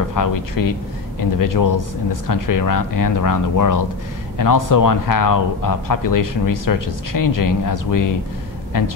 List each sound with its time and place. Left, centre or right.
0.1 s speech: left